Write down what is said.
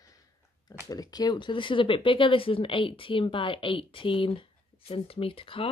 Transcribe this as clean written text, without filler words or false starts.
That's really cute. So this is a bit bigger. This is an 18 by 18 centimetre card.